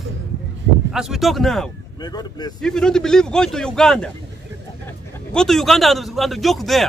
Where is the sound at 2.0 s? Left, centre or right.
Centre.